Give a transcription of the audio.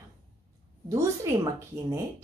दूसरी मक्खी ने।